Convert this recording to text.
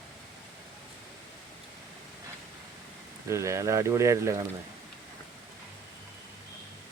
ഇല്ലേ, നല്ല അടിപൊളിയായിട്ടില്ലേ കാണുന്നത്.